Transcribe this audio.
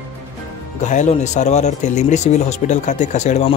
ઘાયલોને સારવાર અર્થે Limbdi civil hospital ખાતે ખસેડવામાં.